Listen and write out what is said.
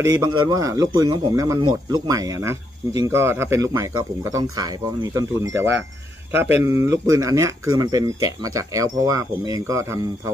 ดีบังเอิญว่าลูกปืนของผมเนี่ยมันหมดลูกใหม่อะนะจริงๆก็ถ้าเป็นลูกใหม่ก็ผมก็ต้องขายเพราะมันมีต้นทุนแต่ว่าถ้าเป็นลูกปืนอันเนี้ยคือมันเป็นแกะมาจากแอลเพราะว่าผมเองก็ทำ